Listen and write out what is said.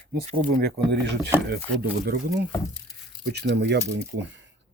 Ну, спробуємо, як вони ріжуть плодову деревину. Почнемо яблуньку.